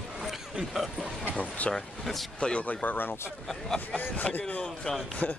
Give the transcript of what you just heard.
No. Oh, sorry. I thought you looked like Burt Reynolds. I get it all the time.